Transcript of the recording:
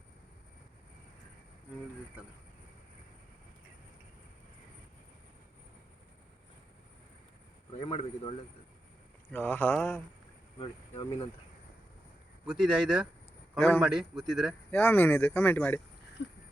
ಇರ್ತಲ್ಲ. ಫ್ರೈ ಮಾಡಬೇಕಿದು, ಒಳ್ಳೆ ಆಗ್ತದೆ. ಆಹಾ. ನೋಡಿ ಯಾವ ಮೀನಂತ ಗೊತ್ತಿದೆಯಾ ಇದು? ಕಾಮೆಂಟ್ ಮಾಡಿ ಗೊತ್ತಿದ್ರೆ. ಯಾವ ಮೀನಿದು ಕಮೆಂಟ್ ಮಾಡಿ.